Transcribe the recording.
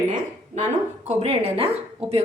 ಎಣ್ಣೆ, ನಾನು ಕೊಬ್ಬರಿ ಎಣ್ಣೆನ ಉಪಯೋಗ.